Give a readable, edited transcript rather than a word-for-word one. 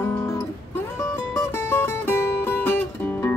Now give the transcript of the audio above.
(no speech)